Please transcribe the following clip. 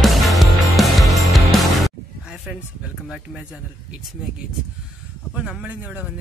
Hi friends, welcome back to my channel, it's me Gates. അപ്പോൾ നമ്മളിന്നിവിടെ.